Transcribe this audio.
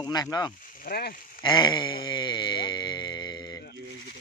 ម្នេះម្ដងអេ។